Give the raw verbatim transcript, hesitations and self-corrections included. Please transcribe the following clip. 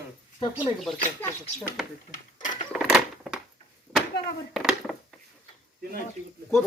चाकू नाही का बरं? चाकू, चाकू, चाकू. बरोबर.